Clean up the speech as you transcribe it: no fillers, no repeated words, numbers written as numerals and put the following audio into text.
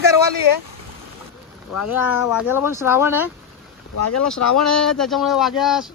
करवाली आहे. वाघ्याला पण श्रावण आहे, वाघ्याला श्रावण आहे, त्याच्यामुळे वाघ्या.